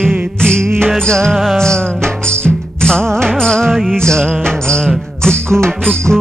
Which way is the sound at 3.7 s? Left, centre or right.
Centre.